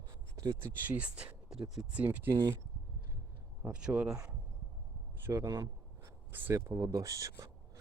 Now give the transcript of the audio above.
36, 37 в тіні. А вчора нам всипало дощик.